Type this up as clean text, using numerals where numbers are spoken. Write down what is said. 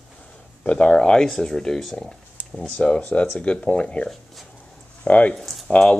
But our ice is reducing. And so that's a good point here. All right.